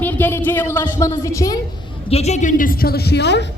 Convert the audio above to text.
Bir geleceğe ulaşmanız için gece gündüz çalışıyor.